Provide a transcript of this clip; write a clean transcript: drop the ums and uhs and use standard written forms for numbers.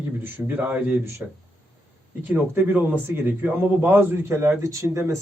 Gibi düşün, bir aileye düşen. 2.1 olması gerekiyor. Ama bu bazı ülkelerde, Çin'de mesela.